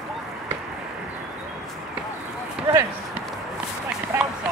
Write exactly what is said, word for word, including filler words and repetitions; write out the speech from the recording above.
Chris! Take a bounce.